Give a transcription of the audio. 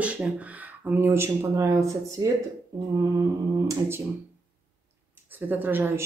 Мне очень понравился цвет этим светоотражающий.